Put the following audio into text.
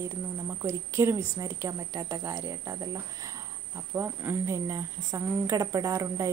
നമുക്കൊരിക്കലും വിസ്മരിക്കാൻ പറ്റാത്ത കാര്യം കേട്ടോ അതെല്ലാം. അപ്പോൾ പിന്നെ സങ്കടപ്പെടാറുണ്ടായിരുന്നു.